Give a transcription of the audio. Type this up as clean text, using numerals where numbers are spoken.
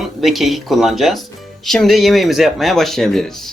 Ve kekik kullanacağız. Şimdi yemeğimizi yapmaya başlayabiliriz.